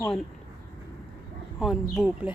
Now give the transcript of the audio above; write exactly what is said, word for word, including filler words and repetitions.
ฮ้อน ฮ้อนบูบเลย.